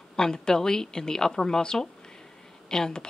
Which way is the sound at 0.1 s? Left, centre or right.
Centre.